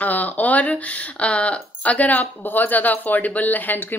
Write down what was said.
और अगर आप बहुत ज़्यादा affordable hand cream